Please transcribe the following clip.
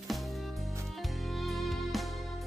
(no speech)